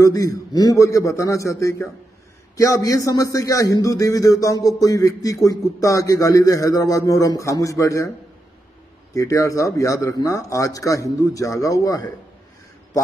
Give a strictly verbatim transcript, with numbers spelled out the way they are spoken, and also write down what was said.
विरोधी हूं बोल के बताना चाहते हैं क्या? क्या आप ये समझते क्या हिंदू देवी देवताओं को कोई व्यक्ति, कोई कुत्ता आके गाली दे हैदराबाद में और हम खामोश बैठ जाएं? केटीआर साहब, याद रखना, आज का हिंदू जागा हुआ है।